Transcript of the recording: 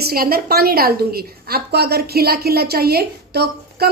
इसके अंदर पानी डाल दूंगी। आपको अगर खिला खिला चाहिए तो कम।